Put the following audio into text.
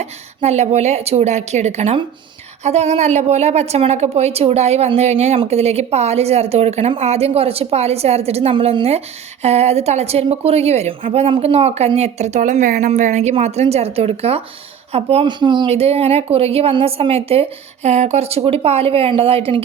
നല്ലപോലെ ചൂടാക്കിയെടുക്കണം. അതങ്ങ് നല്ലപോലെ പച്ചമണമൊക്കെ പോയി ചൂടായി വന്നു കഴിഞ്ഞാൽ നമുക്കിതിലേക്ക് പാല് ചേർത്ത് കൊടുക്കണം. ആദ്യം കുറച്ച് പാല് ചേർത്തിട്ട് നമ്മളൊന്ന് അത് തിളച്ച് വരുമ്പോൾ കുറുകി വരും. അപ്പോൾ നമുക്ക് നോക്കാം ഇനി എത്രത്തോളം വേണമെങ്കിൽ മാത്രം ചേർത്ത് കൊടുക്കുക. അപ്പോൾ ഇത് ഇങ്ങനെ കുറുകി വന്ന സമയത്ത് കുറച്ചുകൂടി പാല് വേണ്ടതായിട്ട് എനിക്ക്.